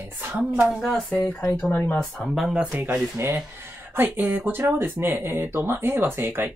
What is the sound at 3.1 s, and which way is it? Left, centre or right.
Speech, right.